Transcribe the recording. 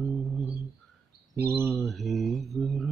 Waheguru.